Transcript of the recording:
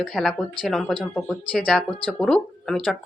খেলা করছে, লম্পঝম্প করছে, যা করছে করুক, আমি চট।